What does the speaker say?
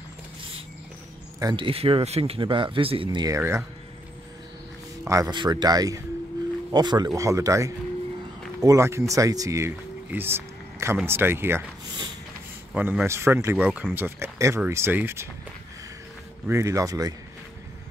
And if you're ever thinking about visiting the area, either for a day or for a little holiday, all I can say to you is come and stay here. One of the most friendly welcomes I've ever received. Really lovely.